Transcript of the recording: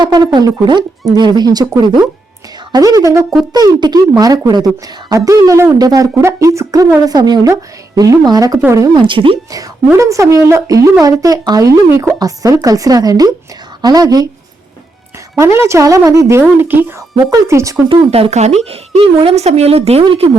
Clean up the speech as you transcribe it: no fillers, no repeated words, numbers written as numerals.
పనులు కూడా నిర్వహించకూడదు. అదేవిధంగా కొత్త ఇంటికి మారకూడదు. అద్దె ఇళ్లలో ఉండేవారు కూడా ఈ శుక్రమూలం సమయంలో ఇల్లు మారకపోవడమే మంచిది. మూలం సమయంలో ఇల్లు మారితే ఆ ఇల్లు మీకు అస్సలు కలిసి రాదండి. అలాగే మనలో చాలా మంది దేవునికి మొక్కులు తీర్చుకుంటూ ఉంటారు. కానీ ఈ మూలం సమయంలో దేవునికి